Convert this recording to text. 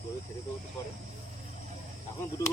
গরু খেতে দেবো একটু পরে। এখন দুটো।